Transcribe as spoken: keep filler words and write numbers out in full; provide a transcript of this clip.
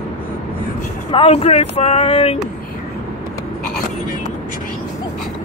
No, Griffin.